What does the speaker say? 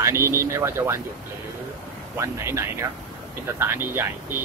านีนี้ไม่ว่าจะวันหยุดหรือวันไหนๆนะครับเป็นสถานีใหญ่ที่